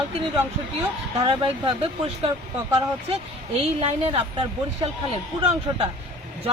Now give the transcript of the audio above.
কালকিনির অংশটিও ধারাবাহিকভাবে পরিষ্কার করা হচ্ছে। এই লাইনের আপনার বরিশাল খালের পুরো অংশটা।